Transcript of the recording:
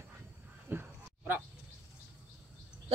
Ora.